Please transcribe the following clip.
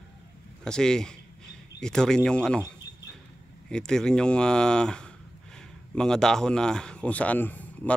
Kasi ito rin yung ano, ito rin yung mga dahon na kung saan.